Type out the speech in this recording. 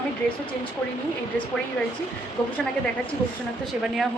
আমি ড্রেসও চেঞ্জ করিনি, এই ড্রেস পরেই রয়েছি। গোপুসোনাকে দেখাচ্ছি, গোপুসোনার তো সেবা নেওয়া।